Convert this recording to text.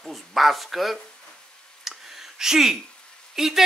Spus bască și ideea.